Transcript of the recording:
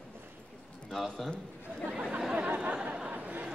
Nothing.